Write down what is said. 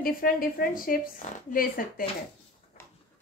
Different different shapes ले सकते हैं।